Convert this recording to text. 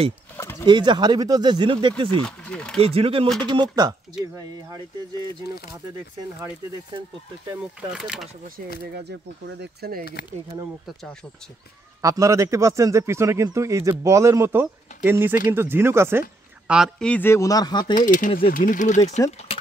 এই যে হাড়ির ভিতর যে ঝিনুক দেখতেছি, এই ঝিনুকের মধ্যে কি মুক্তা? জি ভাই, এই হাঁড়িতে যে ঝিনুক হাতে দেখছেন, হাঁড়িতে দেখছেন, প্রত্যেকটাই মুক্তা আছে। পাশাপাশি এই জায়গা যে পুকুরে দেখছেন, এইখানে মুক্তা চাষ হচ্ছে। আপনারা দেখতে পাচ্ছেন যে পিছনে কিন্তু এই যে বলের মতো, এর নিচে কিন্তু ঝিনুক আছে। আর এই যে ওনার হাতে এখানে যে ঝিনুকগুলো দেখছেন,